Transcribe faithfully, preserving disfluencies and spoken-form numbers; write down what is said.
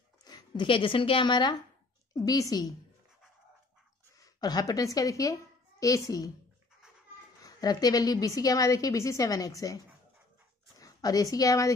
देखिए एडजेसेंट क्या है हमारा बी सी और हाइपोटेनस क्या देखिए ए सी। रखते value B C क्या हमारा देखिए B C seven x है और ए सी क्या है हमारा।